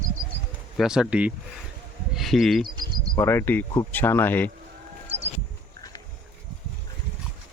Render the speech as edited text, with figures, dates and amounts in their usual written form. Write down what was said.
त्यासाठी ही व्हरायटी खूप छान आहे.